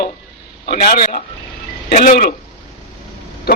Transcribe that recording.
ಅವನು ಯಾರು ಎಲ್ಲವರು.